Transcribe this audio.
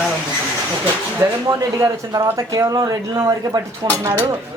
Okay. Jaganmohan Reddy గారు వచ్చిన తర్వాత కేవలం రెడ్ల వరకే పట్టించుకుంటున్నారు.